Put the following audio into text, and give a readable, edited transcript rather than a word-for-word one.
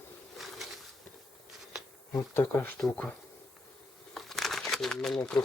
От така штука. Щоб мене трохи.